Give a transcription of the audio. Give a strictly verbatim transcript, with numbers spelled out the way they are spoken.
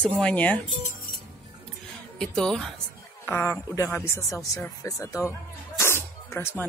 Semuanya itu uh, udah nggak bisa self service atau prasmanan.